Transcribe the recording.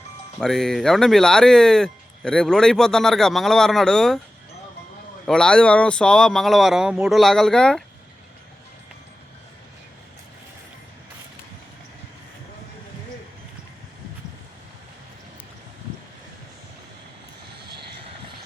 మరి ఏమంటే మీ లారీ రేపు లోడ్ అయిపోద్ది అన్నారుగా మంగళవారం నాడు. ఇవాళ ఆదివారం, సోమవారం, మంగళవారం 3 రోజులు ఆగాలిగా.